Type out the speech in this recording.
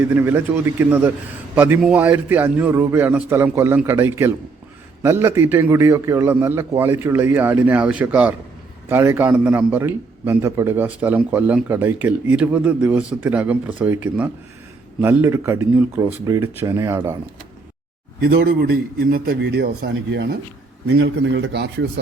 ഇതിന് വില ചോദിക്കുന്നത് 13,500 രൂപയാണ്. സ്ഥലം കൊല്ലം കടയ്ക്കൽ. നല്ല തീറ്റയും കൂടിയൊക്കെയുള്ള നല്ല ക്വാളിറ്റിയുള്ള ഈ ആടിനെ ആവശ്യക്കാർ താഴെ കാണുന്ന നമ്പറിൽ ബന്ധപ്പെടുക. സ്ഥലം കൊല്ലം കടയ്ക്കൽ. 20 ദിവസത്തിനകം പ്രസവിക്കുന്ന നല്ലൊരു കടിഞ്ഞൂൽ ക്രോസ് ബ്രീഡ് ചെനയാടാണ്. ഇതോടുകൂടി ഇന്നത്തെ വീഡിയോ അവസാനിക്കുകയാണ്. നിങ്ങൾക്ക് നിങ്ങളുടെ കാർഷിക